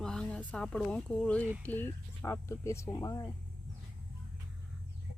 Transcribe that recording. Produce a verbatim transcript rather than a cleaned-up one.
வாங்க சாப்பிடுவோம். கூழ் இட்லி சாப்பிட்டு பேசுவோம் வாங்க.